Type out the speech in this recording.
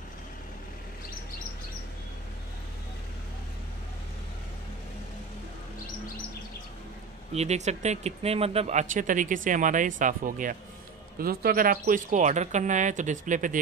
ये देख सकते हैं कितने अच्छे तरीके से हमारा ये साफ़ हो गया। तो दोस्तों अगर आपको इसको ऑर्डर करना है तो डिस्प्ले पे।